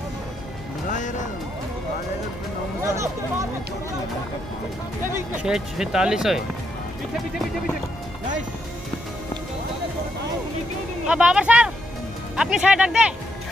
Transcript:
6:46 होए। और बाबर सर अपनी साइड रख दे।